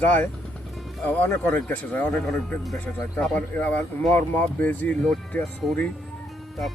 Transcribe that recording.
যায়, অনেক অনেক দেশে যায়, অনেক অনেক দেশে যায়। তারপর আবার মরমা, বেজি, লট্টা, ছড়ি।